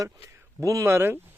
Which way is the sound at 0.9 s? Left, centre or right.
Right.